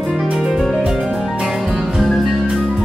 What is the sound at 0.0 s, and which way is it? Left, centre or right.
Music, centre.